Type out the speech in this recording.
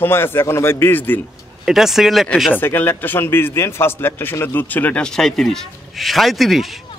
সময় আছে এখনো ভাই 20 দিন। এটা second lactation. Second lactation 20 দিন, ফার্স্ট ল্যাকটেশনের দুধ ছিল এটা 37। 37।